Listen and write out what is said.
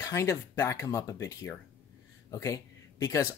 Kind of back him up a bit here, okay? Because